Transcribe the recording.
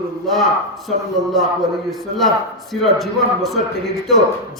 সাল্লাল্লাহু আলাইহি ওয়াসাল্লাম চিরজীবন বছর থেকে দিত।